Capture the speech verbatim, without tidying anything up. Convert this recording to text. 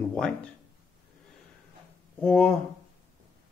White, or